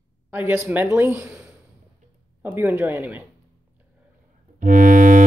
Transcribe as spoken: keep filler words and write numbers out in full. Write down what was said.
I guess, medley. Hope you enjoy anyway.